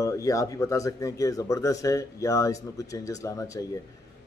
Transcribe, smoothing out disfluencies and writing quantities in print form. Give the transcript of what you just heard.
ये आप ही बता सकते हैं कि ज़बरदस्त है या इसमें कुछ चेंजेस लाना चाहिए।